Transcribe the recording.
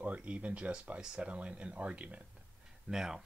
or even just by settling an argument. Now,